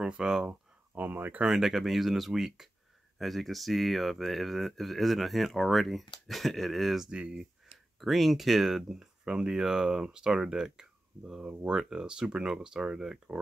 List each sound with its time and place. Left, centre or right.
0.0 s speech: centre
0.9 s speech: right
1.4 s speech: centre
7.1 s speech: centre